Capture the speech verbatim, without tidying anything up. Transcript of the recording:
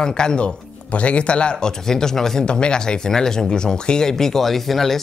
Arrancando, pues hay que instalar ochocientos, novecientos megas adicionales o incluso un giga y pico adicionales.